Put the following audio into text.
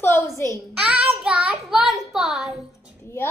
Closing. I got 1 point.